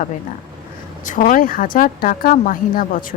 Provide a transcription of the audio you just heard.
না। 6000 টাকা মাহিনা বছর।